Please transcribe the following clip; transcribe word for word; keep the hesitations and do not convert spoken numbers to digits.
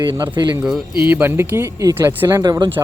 Inner feeling ఈ బండికి ఈ క్లచ్ సిలిండర్ ఇవ్వడం చాలా.